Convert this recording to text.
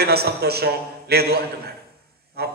సంతోషం లేదు అంటున్నాడు.